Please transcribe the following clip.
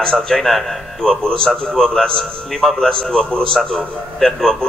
Asal China, 21-12, 15-21, dan 20.